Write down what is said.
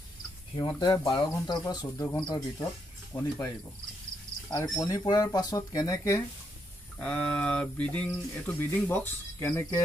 সিহঁতে 12 ঘণ্টাৰ পৰা 14 ঘণ্টাৰ ভিতৰত কণী পাৰিব। আৰু কণী পৰাৰ পাছত কেনেকৈ ব্ৰিডিং, এইটো ব্ৰিডিং বক্স কেনেকৈ।